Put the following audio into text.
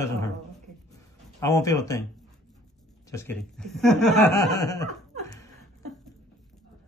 Doesn't hurt. Oh, okay. I won't feel a thing. Just kidding.